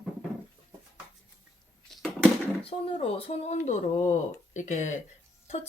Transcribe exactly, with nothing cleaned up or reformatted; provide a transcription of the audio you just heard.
손으로, 손 온도로 이렇게 터치.